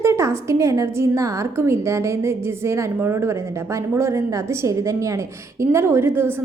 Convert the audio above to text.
ടാസ്കിന്റെ എനർജി ഇന്ന് ആർക്കും ഇല്ലാതെന്ന് ജിസേൽ അനുമോളോട് പറയുന്നുണ്ട്. അപ്പോൾ അനുമോൾ പറയുന്നുണ്ട് അത് ശരി തന്നെയാണ്, ഇന്നലെ ഒരു ദിവസം